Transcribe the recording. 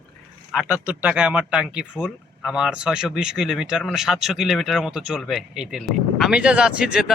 78 টাকায় আমার টাঙ্কি ফুল, আমার 620 কিলোমিটার মানে 700 কিলোমিটারের মতো চলবে এই তেল দিয়ে। আমি যা যাচ্ছি জেদ্দা।